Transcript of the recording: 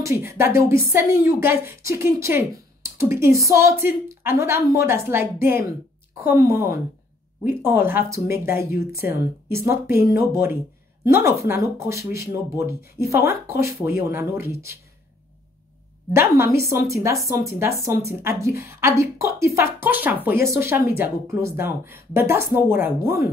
That they will be sending you guys chicken change to be insulting another mothers like them. Come on. We all have to make that U-turn. It's not paying nobody. None of una no curse reach nobody. If I want curse for you, una no reach. That mommy something, that something, that something. If I curse am for here, social media go close down. But that's not what I want.